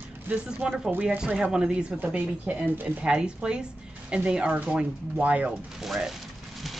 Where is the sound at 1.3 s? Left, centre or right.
Centre.